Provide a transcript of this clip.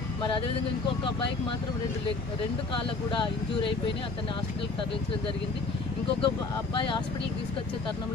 మరి అదేవిధంగా ఇంకొక అబ్బాయికి మాత్రం రెండు కాళ్ళకు కూడా ఇంజూరీ అయిపోయినాయి. అతన్ని హాస్పిటల్కి తరలించడం జరిగింది. ఇంకొక అబ్బాయి హాస్పిటల్కి తీసుకొచ్చే తరుణంలో.